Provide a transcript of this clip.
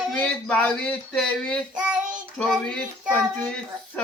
21, 22, 23, 24, 25.